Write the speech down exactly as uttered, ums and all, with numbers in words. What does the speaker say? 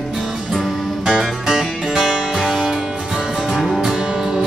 (no speech)